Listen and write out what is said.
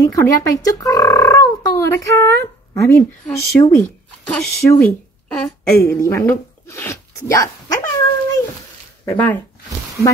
ขออนุญาตไปจุกรูต่อนะคะมาบินชูวี ชูวี เออดีมากลูก สุดยอดบ๊ายบาย บ๊ายบาย.